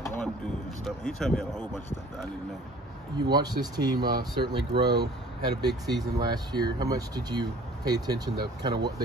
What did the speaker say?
I want to do and stuff. He tell me a whole bunch of stuff that I didn't know. You watched this team certainly grow, had a big season last year. How much did you pay attention to kind of what they